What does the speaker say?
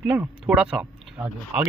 ना थोड़ा सा आगे।